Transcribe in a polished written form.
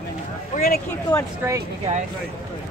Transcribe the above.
We're gonna keep going straight, you guys.